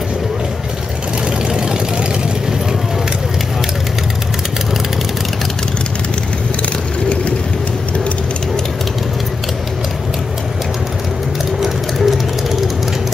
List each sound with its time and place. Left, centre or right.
1.5 s vehicle: centre
11.6 s vehicle: centre